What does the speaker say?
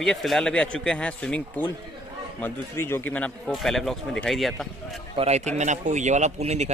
ये फिलहाल अभी आ चुके हैं स्विमिंग पूल मंजूश्री, जो कि मैंने आपको पहले ब्लॉग्स में दिखाई दिया था, पर I think मैंने आपको ये वाला पूल नहीं दिखाया।